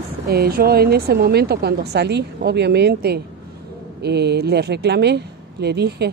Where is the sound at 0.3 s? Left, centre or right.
Right.